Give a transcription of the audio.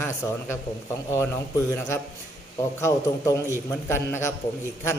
52นะครับผมของอหนองปือนะครับ ก็เข้าตรงๆอีกเหมือนกันนะครับ ผมอีกท่าน